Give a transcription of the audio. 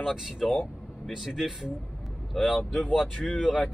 Un accident, mais c'est des fous. Regarde, deux voitures, un